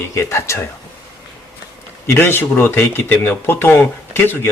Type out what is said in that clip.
이게 닫혀요. 이런 식으로 돼 있기 때문에 보통 계속.